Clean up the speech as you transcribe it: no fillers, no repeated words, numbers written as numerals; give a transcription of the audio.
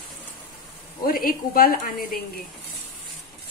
और एक उबाल आने देंगे।